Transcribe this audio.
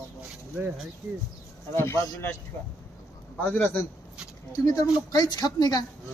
लय आहे की. चला, बाजूलाच ठेवा. बाजूला सण. तुम्ही तर म्हणलं काहीच खात नाही का?